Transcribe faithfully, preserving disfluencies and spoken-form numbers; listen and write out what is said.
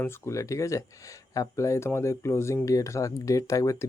স্কুলে, ঠিক আছে? অ্যাপ্লাই তোমাদের closing date date থাকবে।